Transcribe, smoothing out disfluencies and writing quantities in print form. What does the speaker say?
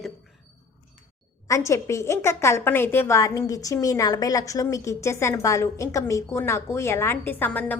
అని చెప్పి ఇంకా కల్పన అయితే వార్నింగ్ ఇచ్చి, మీ 40 లక్షలు మీకు ఇచ్చేసాను బాలు, ఇంకా మీకు నాకు ఎలాంటి సంబంధం.